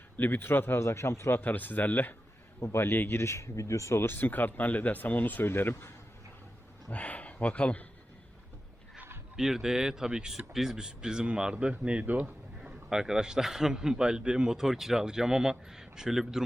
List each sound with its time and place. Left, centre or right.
0.2 s a man's voice: left
2.6 s speech: left
4.0 s a man's voice: left
6.9 s speech: left
9.3 s a man's voice: centre; by 12.3 s right
12.6 s a man's voice: centre